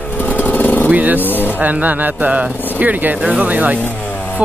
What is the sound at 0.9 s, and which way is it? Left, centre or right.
Vehicle, right.